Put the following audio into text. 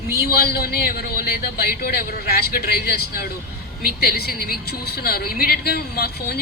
మీ వాళ్ళలోనే ఎవరో లేదా బయటోడు ఎవరో ర్యాష్గా డ్రైవ్ చేస్తున్నాడు, మీకు తెలిసింది, మీకు చూస్తున్నారు, ఇమీడియట్గా మాకు ఫోన్.